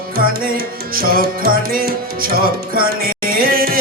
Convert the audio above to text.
সবখানে সবখানে সবখানে।